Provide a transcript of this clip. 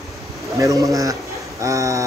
Merong mga